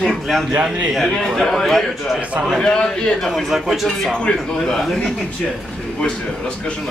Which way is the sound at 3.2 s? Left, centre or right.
Centre.